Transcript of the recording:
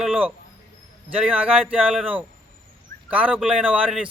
జరిగిన అఘాయిత్యాలను కారకులైన వారిని.